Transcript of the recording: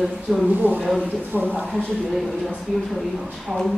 就如果我没有理解错的话，他是觉得有一种 spiritual 的一种超。